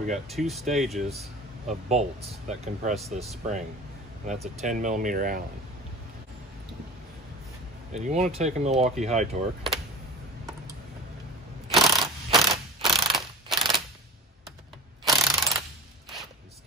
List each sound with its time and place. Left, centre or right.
0.3 s speech: centre
1.7 s speech: right
2.9 s speech: centre
4.6 s speech: right
7.9 s speech: right
11.7 s mechanisms: centre
15.0 s ratchet: centre